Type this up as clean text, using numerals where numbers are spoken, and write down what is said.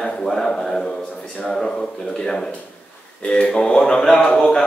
Jugará para los aficionados rojos que lo quieran ver. Como vos nombrabas, Boca.